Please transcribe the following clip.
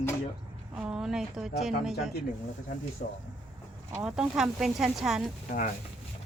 ไม่เยอะ อ๋อไนโตรเจนไม่เยอะ ทำชั้นที่หนึ่งแล้วก็ชั้นที่สอง อ๋อ ต้องทำเป็นชั้น ใช่